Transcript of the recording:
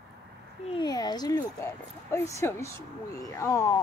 Yes, look at it. Oh, so sweet. Oh.